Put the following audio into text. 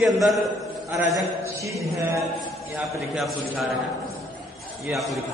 के अंदर अराजक चीज है। यहाँ पे देखिए आपको दिखा रहे हैं, ये आपको दिखा।